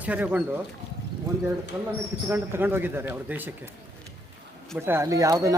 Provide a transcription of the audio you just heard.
ಆಶ್ಚರ್ಯಗೊಂಡು ಒಂದೆರಡು ಕಲ್ಲನ್ನು ಕಿತ್ಕೊಂಡು ತಗೊಂಡು ಹೋಗಿದ್ದಾರೆ ಅವ್ರ ದೇಶಕ್ಕೆ. ಬಟ್ ಅಲ್ಲಿ ಯಾವುದನ್ನ.